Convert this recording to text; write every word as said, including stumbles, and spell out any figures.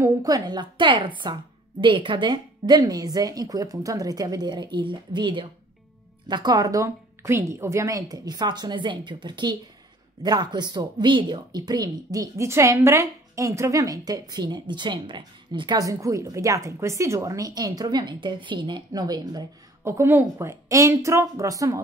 Comunque nella terza decade del mese in cui appunto andrete a vedere il video, d'accordo? Quindi ovviamente vi faccio un esempio per chi vedrà questo video i primi di dicembre, entro ovviamente fine dicembre. Nel caso in cui lo vediate in questi giorni, entro ovviamente fine novembre, o comunque entro grosso modo.